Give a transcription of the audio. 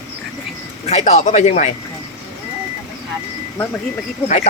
ใครตอบว่าไปเชียงใหม่ เมื่อกี้พูด ใคร